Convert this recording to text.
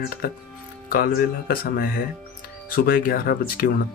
तक। कालवेला का समय है सुबह 11:29।